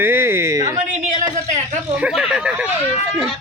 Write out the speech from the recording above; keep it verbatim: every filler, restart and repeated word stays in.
สามณีมีอะไรจะแตกครับผม ว้าว